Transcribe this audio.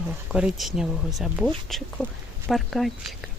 Коричневого заборчику, парканчика.